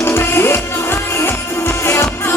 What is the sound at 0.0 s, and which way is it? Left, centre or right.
Music, left.